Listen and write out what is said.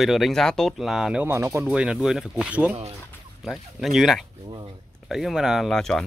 Được đánh giá tốt là nếu mà nó có đuôi là đuôi nó phải cụp xuống. Đấy, nó như này. Đúng rồi. Đấy mới là chuẩn.